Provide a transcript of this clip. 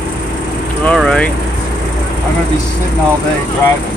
All right. I'm going to be sitting all day driving.